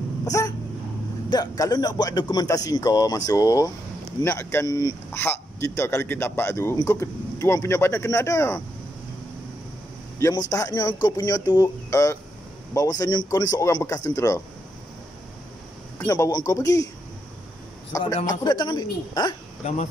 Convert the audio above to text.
Pasal? Tak, kalau nak buat dokumentasi kau masuk, nakkan hak kita kalau kita dapat tu, engkau tuan punya badan kena ada. Yang mustahaknya engkau punya tu, bahawasanya engkau ni seorang bekas tentera. Kena bawa engkau pergi. Aku datang ambil. Ha? Dah masuk.